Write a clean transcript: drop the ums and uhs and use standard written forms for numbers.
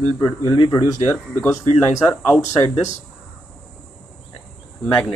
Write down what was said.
will be produced here because field lines are outside this magnet.